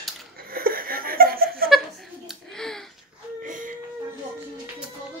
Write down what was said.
Yok şimdi ses olur.